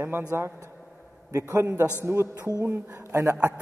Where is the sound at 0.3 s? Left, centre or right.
Right.